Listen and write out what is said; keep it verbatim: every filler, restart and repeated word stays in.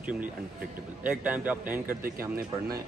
Extremely unpredictable. एक time पे आप प्लान करते हैं कि हमने पढ़ना है।